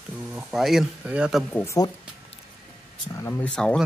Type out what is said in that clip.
Từ khóa yên tới tầm cổ phốt 56 cm.